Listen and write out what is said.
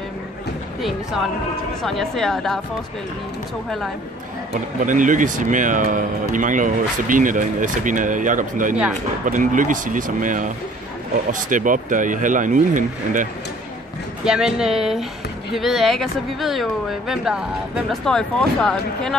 Det er egentlig sådan jeg ser, at der er forskel i de to halvlege. Hvordan lykkes I med at, I mangler jo Sabine derinde, Sabine Jacobsen derinde. Ja. Hvordan lykkes I ligesom med at steppe op der i halvlegen uden hende endda? Jamen, det ved jeg ikke. Altså, vi ved jo, hvem der står i forsvaret. Vi kender